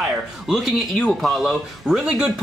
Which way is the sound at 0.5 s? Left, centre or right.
Centre.